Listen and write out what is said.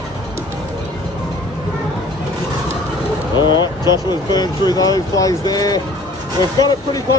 All right, Joshua's burned through those plays there. We've got it pretty close.